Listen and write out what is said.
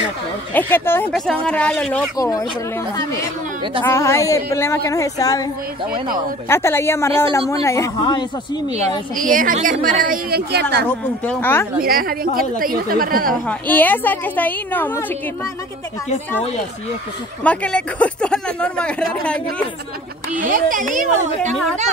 Es que todos empezaron a agarrar a lo loco, el problema. Ajá, y el problema es que no se sabe. Está buena, Hasta la había amarrado la mona ya. Ajá, esa sí, mira, esa sí. Y esa que es parada ahí bien quieta. ¿Ah? Mira, esa bien quieta está ahí, no está amarrada. Ajá. Y esa que está ahí, no, muy chiquita. Es que es polla, sí, es que es polla. Más que le costó a la Norma agarrar a Gris. Y este dijo,